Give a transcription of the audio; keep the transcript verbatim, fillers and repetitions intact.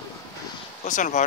버스는 바로.